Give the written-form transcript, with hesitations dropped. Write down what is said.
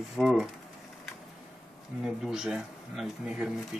В не дуже, навіть не герметичний.